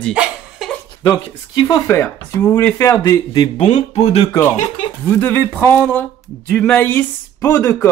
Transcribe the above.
Dit. Donc, ce qu'il faut faire, si vous voulez faire des bons pots de corne, vous devez prendre du maïs pot de corne.